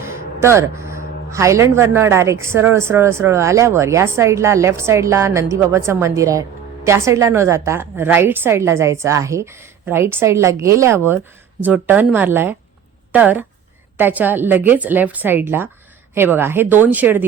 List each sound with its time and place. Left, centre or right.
0.0 s speech: centre